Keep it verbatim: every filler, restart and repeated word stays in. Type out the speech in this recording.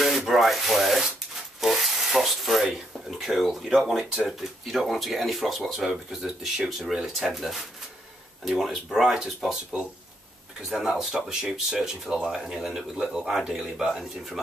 Really bright place, but frost free and cool. You don't want it to, you don't want it to get any frost whatsoever because the, the shoots are really tender, and you want it as bright as possible because then that'll stop the shoots searching for the light, and you'll end up with little, ideally about anything from